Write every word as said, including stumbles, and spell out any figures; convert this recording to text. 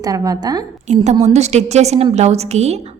తర్వాత ఇంతకుముందు స్టిచ్ చేసిన బ్లౌజ్కి.